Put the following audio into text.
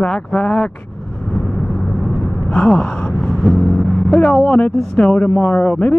Backpack. Oh, I don't want it to snow tomorrow. Maybe